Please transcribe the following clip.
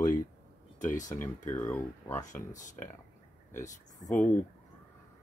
Decent Imperial Russian Stout. There's full.